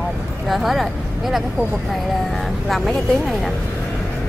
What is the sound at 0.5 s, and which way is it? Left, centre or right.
Speech, centre.